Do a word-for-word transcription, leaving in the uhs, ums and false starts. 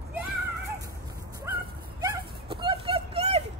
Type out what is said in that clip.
Yes! Yes! Yes! Good, good, good!